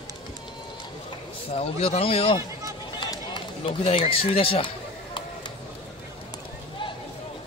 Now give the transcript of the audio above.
さあ、奥田頼むよ。六大学首位打者。